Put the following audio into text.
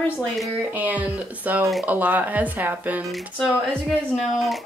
Hours later, and so a lot has happened. So as you guys know,